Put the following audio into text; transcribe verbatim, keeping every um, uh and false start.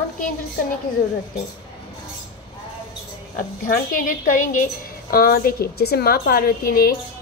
केंद्रित करने की ज़रूरत है। अब ध्यान केंद्रित करेंगे, देखिए जैसे माँ पार्वती ने।